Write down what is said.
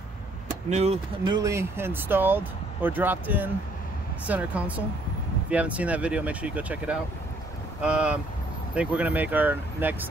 Newly installed or dropped in center console. If you haven't seen that video, make sure you go check it out. I think we're gonna make our next